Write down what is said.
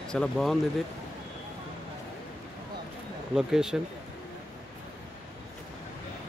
చాలా బాగుంది ఇది లొకేషన్.